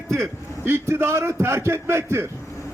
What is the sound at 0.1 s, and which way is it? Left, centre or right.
A man's voice, right.